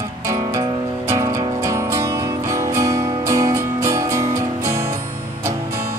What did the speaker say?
(no speech)